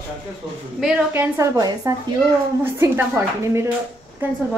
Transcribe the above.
मेरो क्यान्सल भयो साथी हो, म सिङताम फर्किने मेरो क्यान्सल भयो।